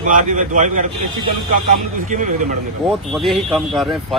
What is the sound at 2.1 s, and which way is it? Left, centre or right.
Speech, right.